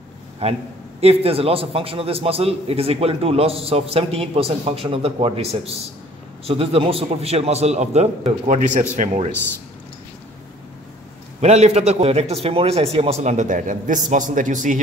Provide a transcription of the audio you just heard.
And if there's a loss of function of this muscle, it is equivalent to loss of 17% function of the quadriceps. So this is the most superficial muscle of the quadriceps femoris. When I lift up the rectus femoris, I see a muscle under that. And this muscle that you see here